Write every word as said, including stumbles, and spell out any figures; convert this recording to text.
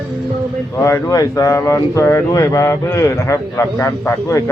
ซอยด้วยซาลอนซอยด้วย barber นะครับ หลักการตัดด้วย